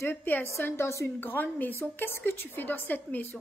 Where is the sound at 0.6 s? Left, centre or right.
Left.